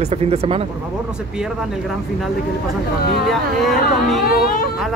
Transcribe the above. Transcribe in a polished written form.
Este fin de semana. Por favor, no se pierdan el gran final de ¿Qué le pasa a mi familia? El domingo a las